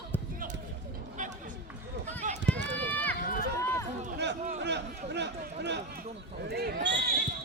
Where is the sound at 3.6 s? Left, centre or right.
Centre.